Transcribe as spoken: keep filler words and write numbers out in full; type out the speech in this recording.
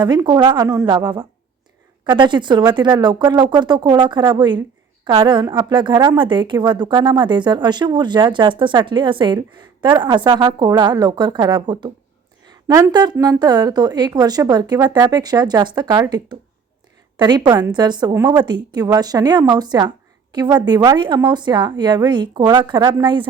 नवीन कोहळा आणून लावावा. कदाचित सुरुवातीला लवकर लवकर तो कोहळा खराब होईल, कारण आपल्या घरामध्ये किंवा दुकानामध्ये जर अशुभ ऊर्जा जास्त साठली असेल तर असा हा कोहळा लवकर खराब होतो. नंतर नंतर तो एक वर्षभर किंवा त्यापेक्षा जास्त काळ टिकतो. तरी पण जर सोमवती किंवा शनी अमावस्या किंवा दिवाळी अमावस्या यावेळी कोहळा खराब नाही.